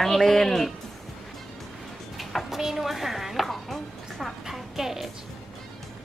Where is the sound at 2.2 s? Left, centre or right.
Centre.